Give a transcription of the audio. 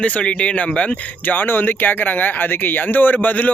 சொல்லிட்டு நம்ம ஜானு வந்து கேட்குறாங்க. அதுக்கு எந்த ஒரு பதிலும்.